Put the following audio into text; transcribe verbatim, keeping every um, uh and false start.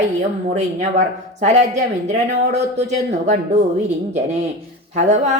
കയ്യും മുറിഞ്ഞവർ സലജ്ജമിന്ദ്രനോടൊത്തു ചെന്നു കണ്ടു വിരിഞ്ചനെ. ഭഗവാൻ.